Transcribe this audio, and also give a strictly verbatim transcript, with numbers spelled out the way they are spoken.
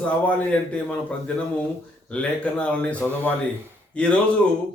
రావాలి అంటే మనం ప్రతిదినము లేఖనాలని చదవాలి. ఈరోజు.